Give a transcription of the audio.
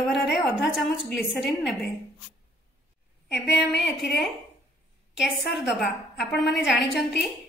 ଆଲୋଭେରାରେ ଅଧା ଚାମଚ ଗ୍ଲିସେରିନ୍ ନେବେ। ଏବେ ଆମେ ଏଥିରେ କେଶର ଦେବା। ଆପଣମାନେ ଜାଣିଛନ୍ତି।